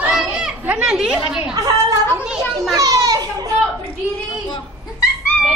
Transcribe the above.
Lah nanti? Ini berdiri.